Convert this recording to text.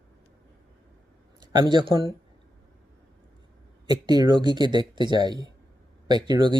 আমি যখন একটি রোগীকে দেখতে যাই বা একটি রোগী